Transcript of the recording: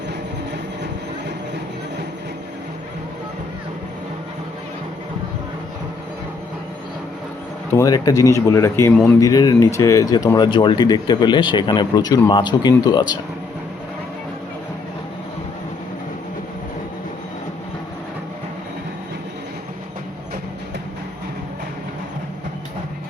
তোমাদের একটা জিনিস বলে রাখি, এই মন্দিরের নিচে যে তোমরা জলটি দেখতে পেলে সেখানে প্রচুর মাছও কিন্তু আছে।